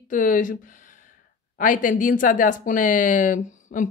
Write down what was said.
Ai tendința de a spune îmi